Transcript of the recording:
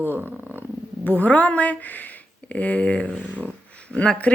Буграми.